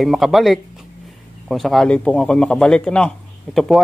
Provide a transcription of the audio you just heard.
Makabalik. Kung sakali po ako makabalik, ano. Ito po.